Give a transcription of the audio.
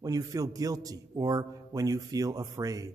when you feel guilty, or when you feel afraid.